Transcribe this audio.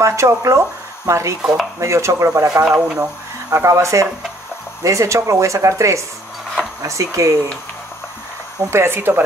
Más choclo, más rico. Medio choclo para cada uno. Acá va a ser, de ese choclo voy a sacar 3. Así que un pedacito para